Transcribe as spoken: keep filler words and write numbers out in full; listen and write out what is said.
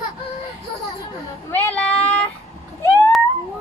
Mela.